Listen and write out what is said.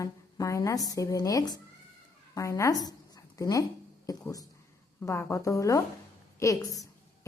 Minus 7x minus 7 তিনে 21, বা কত হলো? এক্স।